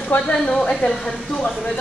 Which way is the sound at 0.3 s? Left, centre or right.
Centre.